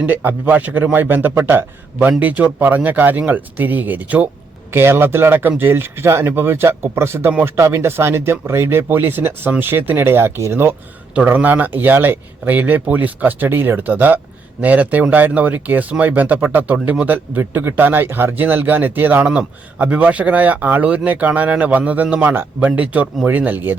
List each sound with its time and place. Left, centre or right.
0.0 s speech: right
11.3 s speech: right